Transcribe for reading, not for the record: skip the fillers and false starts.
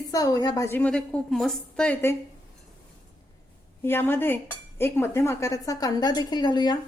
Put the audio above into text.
चव ह्या भाजीमध्ये खूप मस्त येते. यामध्ये एक मध्यम आकाराचा कांदा देखील घालूया.